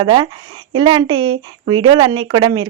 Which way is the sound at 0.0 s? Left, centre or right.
Centre.